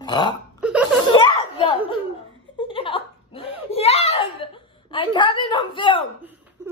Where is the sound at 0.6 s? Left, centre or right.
Centre.